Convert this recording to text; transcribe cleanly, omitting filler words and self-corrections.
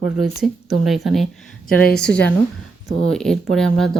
রয়েছে, তোমরা এখানে যারা এসে জানো। তো এরপরে আমরা।